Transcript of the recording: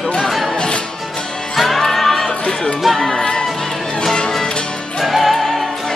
Ohio. It's a movie night.